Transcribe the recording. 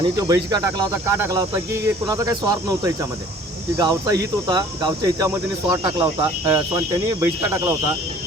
आणि तो बहिष्कार टाकला होता, का टाकला होता की कुणाचा काही स्वार्थ नव्हता याच्यामध्ये, की गावचा हित होता, गावच्या हितामध्ये त्यांनी स्वार्थ टाकला होता, त्यांनी बहिष्कार टाकला होता.